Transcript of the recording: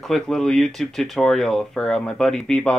Quick little YouTube tutorial for my buddy Bebop.